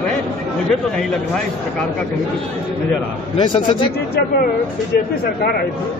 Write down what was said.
रहे हैं। मुझे तो नहीं लग रहा है इस प्रकार का कहीं कुछ नजर आ रहा है। नहीं संसद जी, जब बीजेपी सरकार आई थी।